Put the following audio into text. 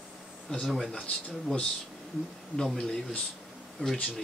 I don't know when that was. Nominally, it was originally.